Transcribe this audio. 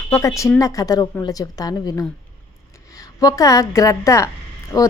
ఒక చిన్న కథ రూపంలో చెబుతాను విను. ఒక గ్రద్ద ఓ